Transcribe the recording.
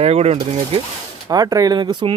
കൂടെ ഉണ്ട് നിങ്ങൾക്ക്. ആ ട്രേയിൽ നിങ്ങൾക്ക്.